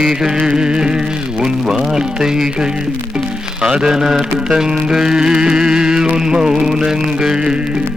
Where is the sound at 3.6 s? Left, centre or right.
Right.